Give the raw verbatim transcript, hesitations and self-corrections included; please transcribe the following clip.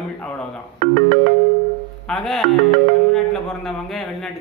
அவ்வளவுதான். ஆக தமிழ்நாட்டில் பிறந்தவங்க வெளிநாட்டுக்கு.